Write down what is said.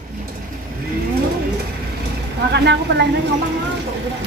Makanya aku pernah nang ngomong kok.